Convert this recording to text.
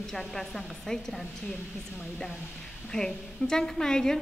ច្រើនប្រើស័ង្កសីច្រើនជាងពីសម័យដើម។ OK អញ្ចឹងខ្មែរយើង។